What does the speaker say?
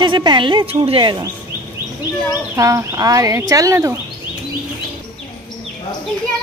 अच्छे से पहन ले, छूट जाएगा। हाँ आ रहे हैं, चल ना तू।